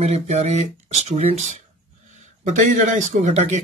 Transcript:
मेरे प्यारे स्टूडेंट्स, बताइए जरा इसको घटा के।